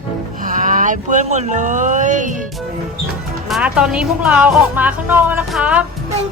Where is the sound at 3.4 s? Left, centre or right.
Centre.